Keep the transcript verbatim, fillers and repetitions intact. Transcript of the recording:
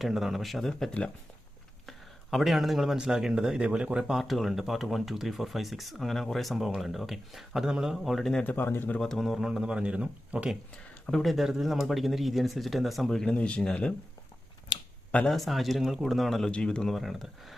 പറ്റേണ്ടതാണ്, പക്ഷെ അത് പറ്റില്ല. അവിടെയാണ് നിങ്ങൾ മനസ്സിലാക്കേണ്ടത്, ഇതേപോലെ കുറേ പാർട്ടുകളുണ്ട്. Part one two three four five six അങ്ങനെ കുറേ സംഭവങ്ങളുണ്ട്. ഓക്കെ, അത് നമ്മൾ ഓൾറെഡി നേരത്തെ പറഞ്ഞിരുന്നു, ഒരു പത്ത് മുന്നൂറെണ്ണം ഉണ്ടെന്ന് പറഞ്ഞിരുന്നു. ഓക്കെ, അപ്പോൾ ഇവിടെ യഥാർത്ഥത്തിൽ നമ്മൾ പഠിക്കുന്ന രീതി അനുസരിച്ചിട്ട് എന്താ സംഭവിക്കണമെന്ന് വെച്ച് കഴിഞ്ഞാൽ, പല സാഹചര്യങ്ങൾ കൂടുന്നതാണല്ലോ ജീവിതം എന്ന് പറയുന്നത്.